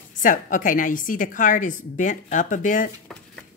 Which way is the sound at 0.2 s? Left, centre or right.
Left.